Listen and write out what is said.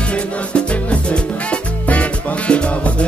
Cena, en la escena, que pase la botella.